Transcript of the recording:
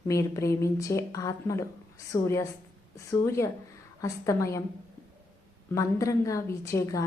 మీరు ప్రేమించే ఆత్మలు. సూర్య అస్తమయం మంద్రంగా వీచే.